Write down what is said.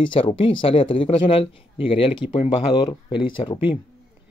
Charrupí sale de Atlético Nacional y llegaría al equipo embajador Félix Charrupí.